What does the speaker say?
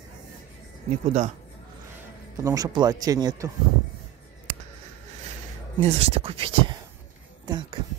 Никуда. Потому что платья нету. Не за что купить. Так.